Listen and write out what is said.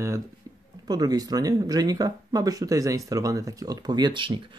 Po drugiej stronie grzejnika ma być tutaj zainstalowany taki odpowietrznik.